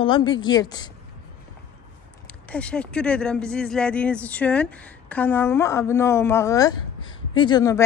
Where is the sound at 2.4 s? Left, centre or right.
Centre.